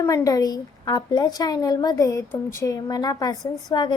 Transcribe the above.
मंडळी, आपल्या चॅनलमध्ये तुमचे मनापासून स्वागत.